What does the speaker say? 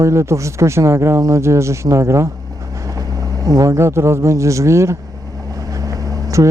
O ile to wszystko się nagra, mam nadzieję, że się nagra. Uwaga, teraz będzie żwir. Czuję.